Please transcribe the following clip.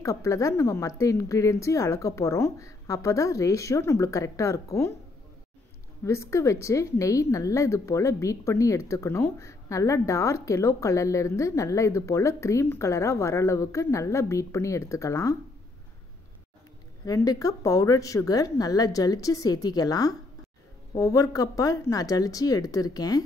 கப்பில் தான் நம்ம மற்ற இன்க்ரீடியன்ஸையும் அளக்க போகிறோம். அப்போ தான் ரேஷியோ நம்மளுக்கு கரெக்டாக இருக்கும். விஸ்கு வச்சு நெய் நல்லா இது போல் பீட் பண்ணி எடுத்துக்கணும். நல்லா டார்க் எல்லோ கலர்லேருந்து நல்லா இது போல் க்ரீம் கலராக வர அளவுக்கு நல்லா பீட் பண்ணி எடுத்துக்கலாம். 2 cup powder sugar நல்லா ஜலிச்சு சேர்த்திக்கலாம். ஒவ்வொரு கப்பாக நான் ஜலிச்சு எடுத்திருக்கேன்.